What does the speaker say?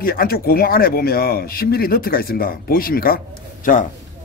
이 안쪽 고무 안에 보면 10mm 너트가 있습니다. 보이십니까? 자,